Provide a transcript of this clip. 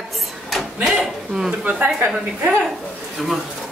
Ναι, το πατάει κανονικά.